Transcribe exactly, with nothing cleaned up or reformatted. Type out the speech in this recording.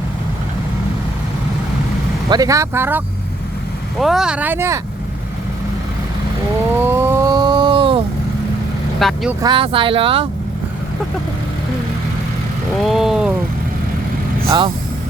สวัสดีครับคารอก โอ้อะไรเนี่ย โอ้ ตัดยูคาใส่เหรอ โอ้ เอา